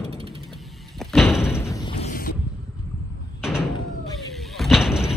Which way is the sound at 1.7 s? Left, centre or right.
Centre.